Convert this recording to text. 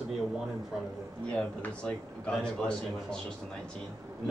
To be a 1 in front of it. Yeah, but it's like God's blessing when it's just a 19.